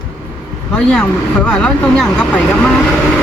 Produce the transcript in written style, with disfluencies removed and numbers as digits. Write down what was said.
เราย่างข่อยว่าเราต้องย่างกลับไปกลับมา